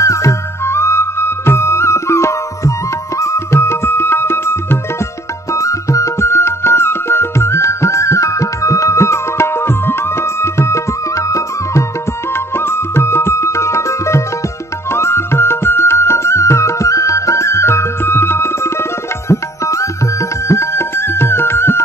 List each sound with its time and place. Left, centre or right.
0.0 s music: left
5.5 s music: left
12.5 s music: left